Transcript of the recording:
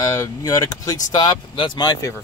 You know, at a complete stop, that's my favorite.